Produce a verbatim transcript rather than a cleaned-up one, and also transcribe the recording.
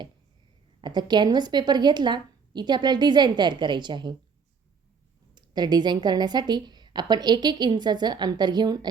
आता canvas paper घेतला, इथे आपल्याला डिझाईन तयार करायची आहे. तर डिझाईन करण्यासाठी आपण एक एक इंचाचं अंतर घेऊन.